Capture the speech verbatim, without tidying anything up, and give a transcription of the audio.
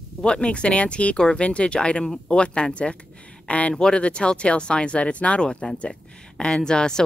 What makes an antique or a vintage item authentic, and what are the telltale signs that it's not authentic? And uh, so.